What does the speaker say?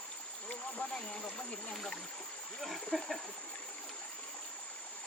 โอ้บ่ได้หยังดอกบ่เห็นหยังดอก